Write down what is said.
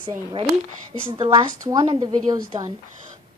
Saying. Ready? This is the last one and the video's done.